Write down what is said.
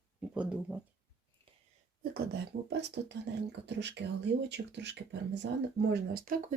І подумати. Викладаємо песто тоненько, трошки оливочок, трошки пармезану. Можна ось так.